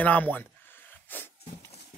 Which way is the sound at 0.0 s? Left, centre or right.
Left.